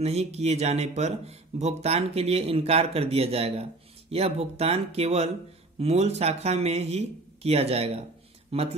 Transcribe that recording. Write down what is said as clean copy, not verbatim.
नहीं किए जाने पर भुगतान के लिए इनकार कर दिया जाएगा। यह भुगतान केवल मूल शाखा में ही किया जाएगा। मतलब।